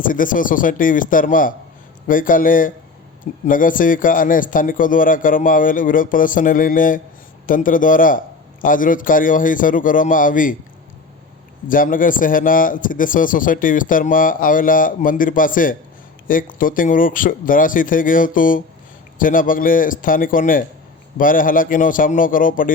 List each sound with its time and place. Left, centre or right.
0.0 s a man's voice: left
11.7 s a man's voice: left